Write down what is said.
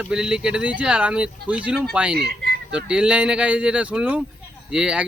বেরেলি কেটে দিয়েছে, আর আমি খুঁজছিলাম পাইনি। তো ট্রেন লাইনের কাছে যেটা শুনলাম যে এক।